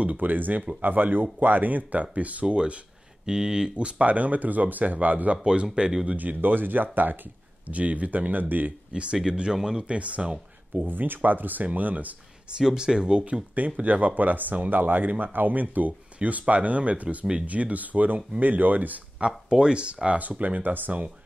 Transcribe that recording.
Por exemplo, avaliou 40 pessoas e os parâmetros observados após um período de dose de ataque de vitamina D e seguido de uma manutenção por 24 semanas, se observou que o tempo de evaporação da lágrima aumentou e os parâmetros medidos foram melhores após a suplementação.